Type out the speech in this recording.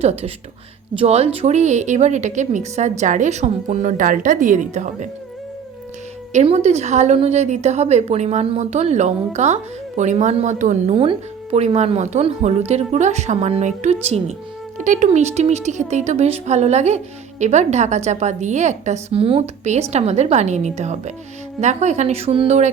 যথেষ্ট। জল ঝরিয়ে এবার এটাকে মিক্সার জারে সম্পূর্ণ ডালটা দিয়ে দিতে হবে। এর মধ্যে ঝাল অনুযায়ী দিতে হবে পরিমাণ মতন লঙ্কা, পরিমাণ মতো নুন, পরিমাণ মতন হলুদের গুঁড়া, সামান্য একটু চিনি। এটা একটু মিষ্টি মিষ্টি খেতেই তো বেশ ভালো লাগে। এবার ঢাকা চাপা দিয়ে একটা স্মুথ পেস্ট আমাদের বানিয়ে নিতে হবে। দেখো এখানে সুন্দর।